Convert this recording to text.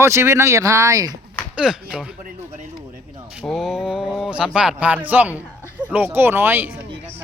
ชีวิตนางเอกไทยเออ ที่บ่ได้รู้ก็ได้รู้เลยพี่น้อง โอ้สัมภาษณ์ผ่านซ่องโลโก้น้อย สวัสดีนะ